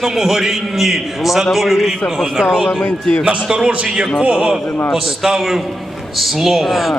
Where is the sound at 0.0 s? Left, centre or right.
Centre.